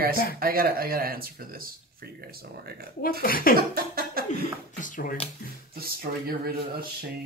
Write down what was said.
Guys, I gotta answer for this for you guys. Don't worry, I got What? Destroying. Destroy, get rid of shame.